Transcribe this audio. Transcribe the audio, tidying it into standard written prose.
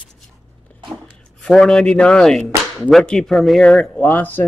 499, rookie premiere, Lawson